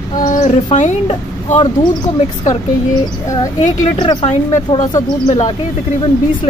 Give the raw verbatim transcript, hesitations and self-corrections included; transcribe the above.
Refined और दूध को मिक्स करके ये एक लीटर रिफाइंड में थोड़ा सा दूध मिला के तकरीबन बीस।